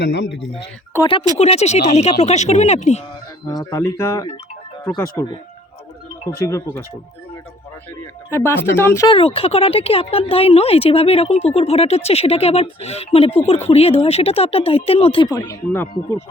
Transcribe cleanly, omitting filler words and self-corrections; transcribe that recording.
নাম ডিজিগনেশন। কটা পুকুর আছে সেই তালিকা প্রকাশ করবেন আপনি? তালিকা প্রকাশ করব, খুব শীঘ্র প্রকাশ করব। আর বাস্তুতন্ত্র রক্ষা করাটা কি আপনার দায় নয়? যেভাবে এরকম পুকুর ভরাট হচ্ছে, সেটাকে আবার মানে পুকুর খুঁড়িয়ে দেওয়া, সেটা তো আপনার দায়িত্বের মধ্যেই পড়ে। না, পুকুর।